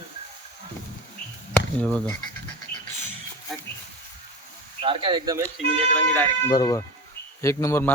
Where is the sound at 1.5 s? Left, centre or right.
Centre.